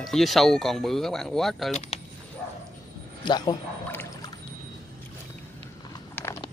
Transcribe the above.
Dưới sâu còn bự các bạn, quá trời luôn. Đã quá.